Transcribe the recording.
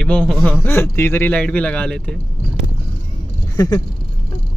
तीसरी लाइट भी लगा लेते।